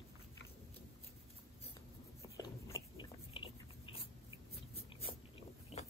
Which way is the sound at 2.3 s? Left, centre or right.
Centre.